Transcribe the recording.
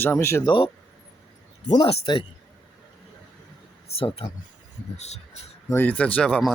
Zbliżamy się do 12. Co tam jeszcze? No i te drzewa.